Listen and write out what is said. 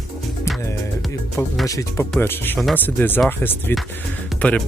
Значить, по-перше, що у нас іде захист від